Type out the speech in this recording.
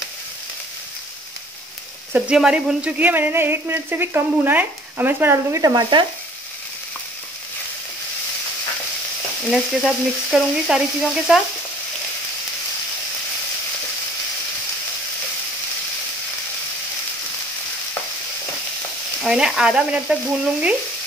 सब्जी हमारी भुन चुकी है, मैंने ना 1 मिनट से भी कम भुना है। अब मैं इसमें डाल दूंगी टमाटर। इन्हें इसके साथ मिक्स करूंगी सारी चीज़ों के साथ। और इन्हें आधा मिनट तक भून लूंगी।